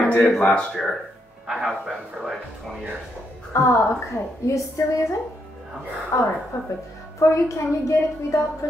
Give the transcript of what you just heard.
I did last year. I have been for like 20 years. Oh, okay. You still using? Uh-huh. Alright, perfect. For you, can you get it without